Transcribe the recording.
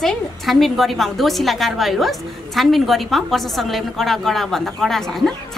चाहिँ छानबिन गरिपाउँ, दोषीलाई कारबाही होस्, छानबिन गरिपाउँ, प्रशासनले पनि कडा कडा भन्दा कडा होइन।